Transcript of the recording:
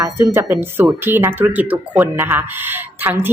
ซึ่งจะเป็นสูตรที่นักธุรกิจทุกคนนะคะ ทั้งที่